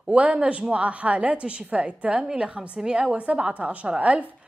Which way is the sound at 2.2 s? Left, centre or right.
Centre.